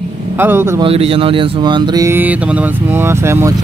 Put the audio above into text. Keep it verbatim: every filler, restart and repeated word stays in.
Halo, ketemu lagi di channel Dian Sumantri. Teman-teman semua, saya mau